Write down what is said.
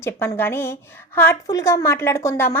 చెప్పాను కానీ హార్ట్ఫుల్గా మాట్లాడుకుందామా?